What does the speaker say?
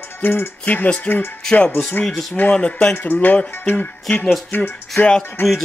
through keeping us through troubles. We just want to thank the Lord through keeping us through trials. We